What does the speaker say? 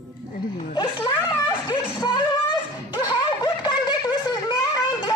Islam asks its followers to have good conduct with his near and dear.